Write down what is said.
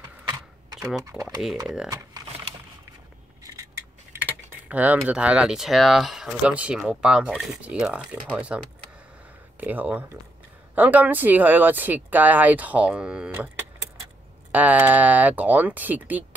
做乜鬼嘢啫？係啦，咁就睇下架列車啦。咁今次冇包任何貼紙噶啦，幾開心，幾好啊！咁今次佢個設計係同港鐵啲。